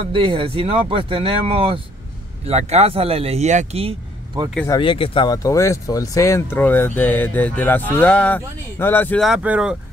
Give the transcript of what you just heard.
Dije, si no, pues tenemos la casa, la elegí aquí porque sabía que estaba todo esto, el centro de la ciudad. No la ciudad, pero.